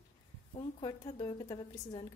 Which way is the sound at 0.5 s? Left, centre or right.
Centre.